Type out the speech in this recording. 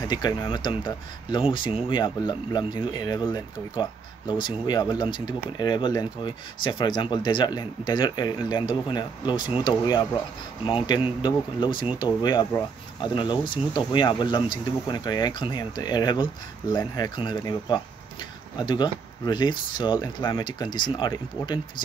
ꯍꯥꯏꯗꯤ ꯀꯩꯅꯣ ꯍꯥꯏꯕ ꯃꯇꯝꯗ ꯂꯧꯎ ꯁꯤꯡꯎꯕ ꯌꯥꯕ ꯂꯝꯁꯤꯡꯗꯨ ꯑꯦꯔꯦꯕꯜ ꯂꯦꯟ ꯀꯧꯏꯀꯣ. ꯂꯧꯎ ꯁꯤꯡꯎꯕ ꯌꯥꯕ ꯂꯝꯁꯤꯡꯗꯨꯕꯨ ꯑꯩꯈꯣꯏꯅ ꯑꯦꯔꯦꯕꯜ ꯂꯦꯟ ꯀꯧꯏ. Say for example, desert land, desert ꯂꯦꯟꯗꯕꯨ ꯑꯩꯈꯣꯏꯅ ꯂꯧꯎ ꯁꯤꯡꯎ ꯇꯧꯕ ꯌꯥꯕ꯭ꯔꯣ? ꯃꯥꯎꯟꯇꯦꯟꯗꯕꯨ ꯑꯩꯈꯣꯏꯅ ꯂꯧꯎ ꯁꯤꯡꯎ ꯇꯧꯕ ꯌꯥꯕ꯭ꯔꯣ? ꯑꯗꯨꯅ ꯂꯧꯎ ꯁꯤꯡꯎ ꯇꯧꯕ ꯌꯥꯕ ꯂꯝꯁꯤꯡꯗꯨꯕꯨ ꯑꯩꯈꯣꯏꯅ ꯀꯔꯤ ꯍꯥꯏꯅ ꯈꯪꯅꯩ ꯍꯥꯏꯕ ꯃꯇꯝꯗ ꯑꯦꯔꯦꯕꯜ ꯂꯦꯟ ꯍꯥꯏꯔ ꯈꯪꯅꯒꯅꯦꯕꯀꯣ. ꯑꯗꯨꯒ relief, soil and climatic condition are the important.